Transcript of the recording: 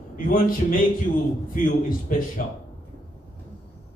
You want to make you feel special.